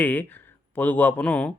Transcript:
పొదుగువాపును.